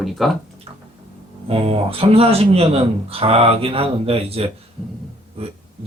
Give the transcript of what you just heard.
보니까. 3, 40년은 가긴 하는데 이제.